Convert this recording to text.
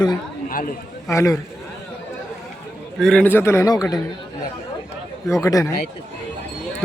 ఆలూరు. ఇవి రెండు జతలేనా ఒకటేనా? ఇవి ఒకటేనా?